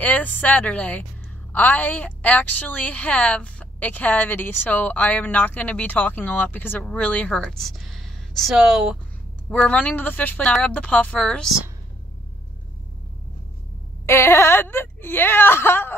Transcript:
Is Saturday. I actually have a cavity, so I am not going to be talking a lot because it really hurts. So we're running to the fish place, grab the puffers. And yeah.